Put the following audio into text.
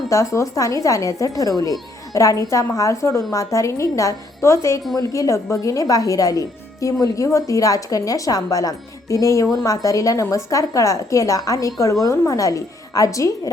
स्वस्थानी जाण्याचं ठरवले. राणीचा महाल सोडून म्हातारी निघणार तोच एक मुलगी लगबगीने बाहेर आली. ती मुलगी होती राजकन्या श्यामबाला. तिने येऊन म्हातारीला नमस्कार केला आणि कळवळून म्हणाली, आजी.